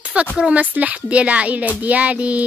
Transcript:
تفكروا مصلحة ديال العائلة ديالي.